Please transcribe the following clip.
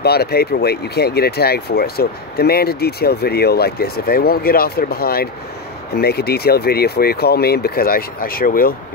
Bought a paperweight, you can't get a tag for it. So demand a detailed video like this. If they won't get off their behind and make a detailed video for you, call me, because I sure will.